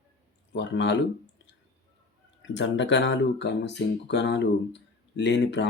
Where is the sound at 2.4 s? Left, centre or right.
Left.